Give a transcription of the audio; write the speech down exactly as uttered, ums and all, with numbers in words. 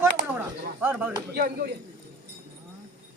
இங்க இங்க.